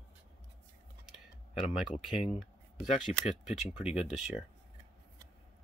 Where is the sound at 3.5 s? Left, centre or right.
Left.